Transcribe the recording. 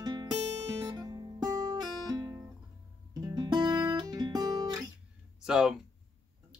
So